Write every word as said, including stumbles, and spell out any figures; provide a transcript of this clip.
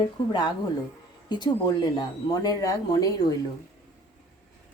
খুব রাগ হলো, কিছু বললে না, মনের রাগ মনেই রইল।